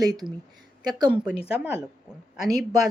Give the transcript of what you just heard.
तुम्ही, त्या कंपनीचा मालक कोण? आणि बाजू.